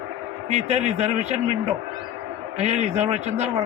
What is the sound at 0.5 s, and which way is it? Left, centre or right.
Speech, right.